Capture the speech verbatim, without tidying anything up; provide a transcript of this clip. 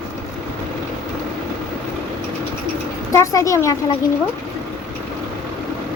চার সাইডে আমি আঠা লাগিয়ে নিব।